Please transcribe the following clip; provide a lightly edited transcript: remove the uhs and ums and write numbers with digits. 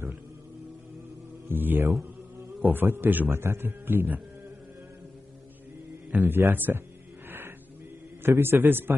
Eu o văd pe jumătate plină. În viață trebuie să vezi.